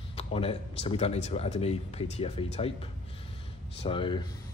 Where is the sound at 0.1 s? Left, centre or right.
Centre.